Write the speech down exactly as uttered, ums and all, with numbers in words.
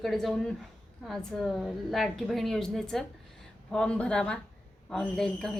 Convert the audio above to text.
कडे जाऊन आज लाडकी बहीण योजनेचं फॉर्म भरावा ऑनलाईन का.